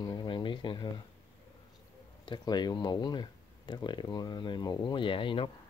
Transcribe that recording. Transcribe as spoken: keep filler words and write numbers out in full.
Các bạn biết rồi ha. Chất liệu mũ nè, chất liệu này mũ giả inox.